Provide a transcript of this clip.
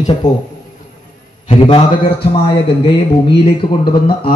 പ്പോ ഹരിപാദതീർത്ഥമായ ഗംഗയെ ഭൂമിയിലേക്ക് കൊണ്ടുവന്ന് ആ